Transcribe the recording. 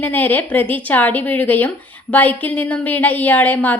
നേരെ പ്രതി ചാടി വീഴുകയും ബൈക്കിൽ നിന്നും വീണ ഇയാളെ.